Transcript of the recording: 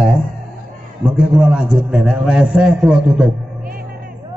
Mungkin kula lanjut, nek reseh kula tutup.